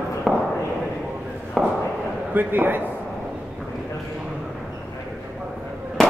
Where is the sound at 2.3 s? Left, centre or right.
Right.